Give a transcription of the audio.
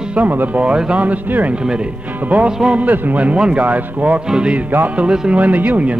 Some of the boys on the steering committee. The boss won't listen when one guy squawks, but he's got to listen when the union.